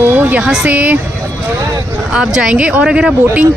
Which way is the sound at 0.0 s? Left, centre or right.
Right.